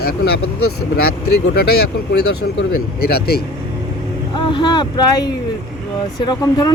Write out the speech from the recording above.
এখন আপাতত রাত্রি গোটাটাই এখন পরিদর্শন করবেন এই রাতেই? হ্যাঁ, প্রায় সেরকম ধরুন।